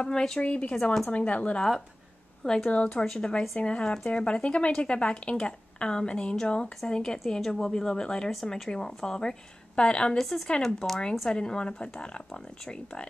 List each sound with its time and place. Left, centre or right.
0.0 s a woman's voice: centre
0.4 s speech: left
2.4 s a woman's voice: centre
10.1 s speech: centre
10.8 s a woman's voice: left